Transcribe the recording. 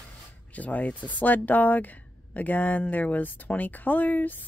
which is why it's a sled dog. Again, there was 20 colors.